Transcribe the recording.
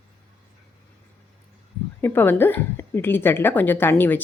இப்போ வந்து இட்லி தட்டில் கொஞ்சம் தண்ணி வச்சு.